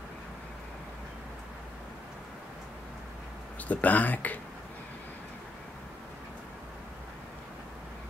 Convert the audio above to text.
There's the back.